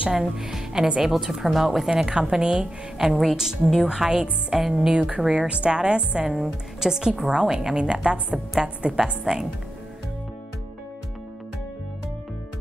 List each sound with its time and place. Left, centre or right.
0.1 s a woman's voice: centre
4.9 s a woman's voice: centre